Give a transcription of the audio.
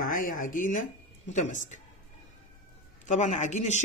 معايا عجينه متماسكة. طبعا عجين.